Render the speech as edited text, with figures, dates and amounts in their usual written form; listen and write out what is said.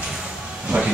Taki.